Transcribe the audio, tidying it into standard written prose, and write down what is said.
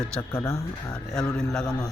চাক্কাটা আর অ্যালোরিন লাগানো।